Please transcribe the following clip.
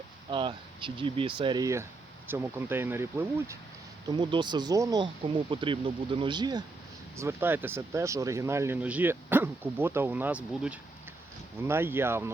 А чи GB серії в цьому контейнері пливуть. Тому до сезону, кому потрібно буде ножі, звертайтеся теж, оригінальні ножі Кубота у нас будуть в наявності.